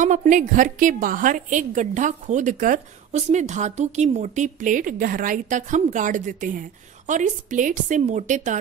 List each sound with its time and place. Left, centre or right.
0.0 s a woman's voice: right